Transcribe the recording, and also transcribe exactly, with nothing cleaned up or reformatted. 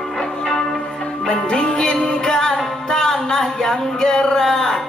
Mendinginkan tanah yang gerah.